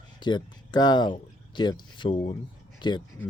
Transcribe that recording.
79 70 7